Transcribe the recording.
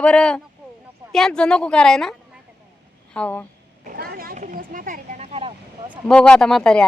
बरं, त्यांचं नको कराय ना. हो, बघू आता म्हातारी.